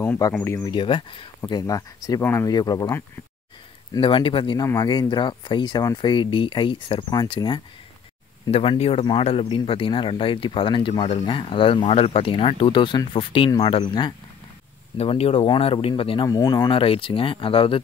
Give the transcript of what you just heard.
பார்க்க முடியும் வீடியோவை. ஓகேங்களா? சரி, இப்போ நம்ம வீடியோக்குள்ளே போகலாம். இந்த வண்டி பார்த்தீங்கன்னா மகேந்திரா 575 DI சர்பாஞ்சுங்க. இந்த வண்டியோட மாடல் அப்படின்னு பார்த்தீங்கன்னா 2015 மாடலுங்க. அதாவது மாடல் பார்த்தீங்கன்னா 2015 மாடலுங்க. இந்த வண்டியோட ஓனர் அப்படின்னு பார்த்தீங்கன்னா 3 ஓனர் ஆயிடுச்சுங்க. அதாவது